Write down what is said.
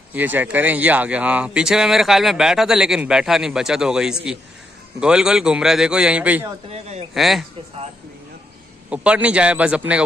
ये चेक करें, ये आ गया। हाँ पीछे में मेरे ख्याल में बैठा था लेकिन बैठा नहीं, बचत हो गई इसकी। गोल गोल घूम रहा है देखो यहीं पे ही है, ऊपर नहीं जाए बस अपने का।